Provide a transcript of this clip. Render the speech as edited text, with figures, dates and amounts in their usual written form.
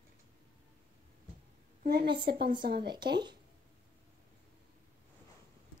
I might mess up on some of it, okay?